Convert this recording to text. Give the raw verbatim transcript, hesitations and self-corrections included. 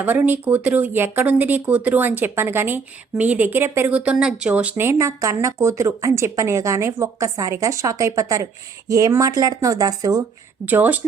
ఎవరు నీ కూతురు, ఎక్కడుంది నీ కూతురు అని చెప్పాను కానీ మీ దగ్గర పెరుగుతున్న జోష్నే నా కన్న కూతురు అని చెప్పనేగానే ఒక్కసారిగా షాక్ అయిపోతారు. ఏం మాట్లాడుతున్నావు దాసు? జోష్?